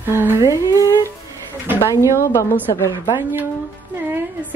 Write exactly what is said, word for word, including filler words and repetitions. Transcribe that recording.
A ver. Baño, vamos a ver baño. Eh,